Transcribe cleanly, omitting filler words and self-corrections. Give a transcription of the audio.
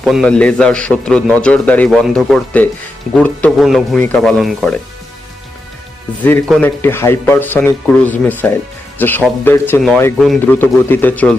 Laser শত্রুর নজরদারি বন্ধ করতে গুরুত্বপূর্ণ ভূমিকা পালন করে। জিরকন একটি hypersonic cruise missile যা শব্দের চেয়ে 9 গুণ দ্রুত গতিতে।